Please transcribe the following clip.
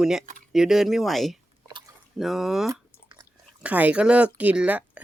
เนี่ย เดี๋ยวเดินไม่ไหว เนาะ ไข่ก็เลิกกินละ